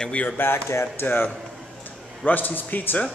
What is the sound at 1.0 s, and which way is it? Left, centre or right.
Speech, left.